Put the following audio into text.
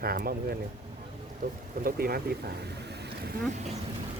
3 บ่มื้อคืนนี่ ຝົນຕົກຕີມາຕີ 3.